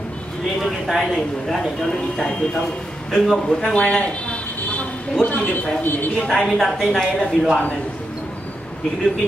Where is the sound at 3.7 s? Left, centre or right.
Left.